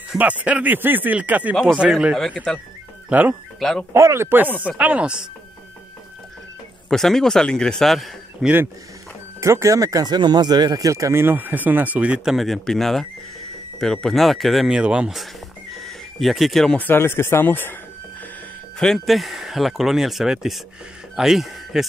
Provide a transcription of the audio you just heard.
Va a ser difícil, casi imposible. A ver qué tal. ¿Claro? Claro. Órale pues, vámonos. Pues amigos, al ingresar, miren, creo que ya me cansé nomás de ver aquí el camino. Es una subidita media empinada, pero pues nada, que dé miedo, vamos. Y aquí quiero mostrarles que estamos frente a la colonia El CBTis. Ahí es.